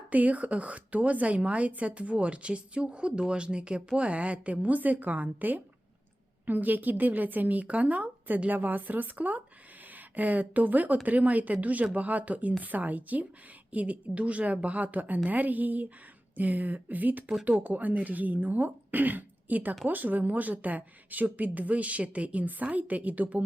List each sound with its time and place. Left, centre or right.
0.1 s speech: right